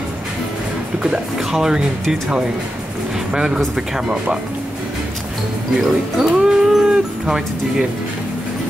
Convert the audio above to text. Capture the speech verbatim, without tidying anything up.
Look at that coloring and detailing. Mainly because of the camera, but really good. Can't wait to dig in.